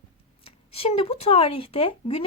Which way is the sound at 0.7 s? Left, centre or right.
Left.